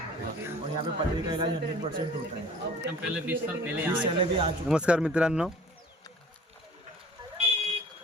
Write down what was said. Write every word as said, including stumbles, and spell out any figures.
और यहाँ पे पथरी का इलाज हंड्रेड परसेंट होता है। हम पहले बीस साल पहले यहाँ आए। पहले भी आ चुके। नमस्कार मित्रांनो.